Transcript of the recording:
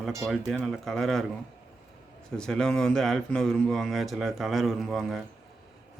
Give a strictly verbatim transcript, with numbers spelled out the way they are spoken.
நல்ல குவாலிட்டியாக நல்ல கலராக இருக்கும். ஸோ சிலவங்க வந்து ஆல்பினோ விரும்புவாங்க, சில கலர் விரும்புவாங்க.